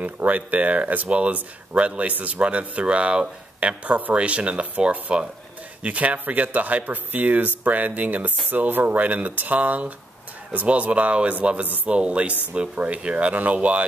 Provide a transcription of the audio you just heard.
Right there, as well as red laces running throughout and perforation in the forefoot. You can't forget the Hyperfuse branding in the silver right in the tongue, as well as what I always love is this little lace loop right here. I don't know why.